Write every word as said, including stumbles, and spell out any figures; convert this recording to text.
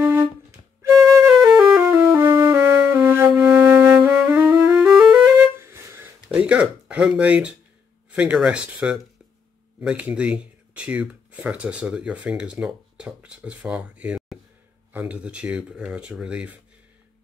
There you go, homemade finger rest for making the tube fatter so that your finger's not tucked as far in under the tube uh, to relieve.